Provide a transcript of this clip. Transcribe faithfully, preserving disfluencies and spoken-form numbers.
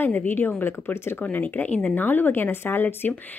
இந்த வீடியோ உங்களுக்கு பிடிச்சிருக்கும்னு நினைக்கிறேன். இந்த நாலு வகையான சாலட்ஸையும்